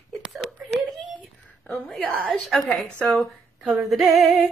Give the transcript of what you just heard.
It's so pretty. Oh my gosh. Okay, so color of the day.